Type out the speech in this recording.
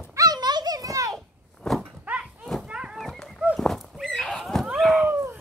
I made it. But it's not really.